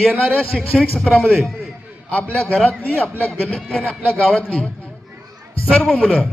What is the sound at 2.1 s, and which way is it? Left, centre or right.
Speech, left.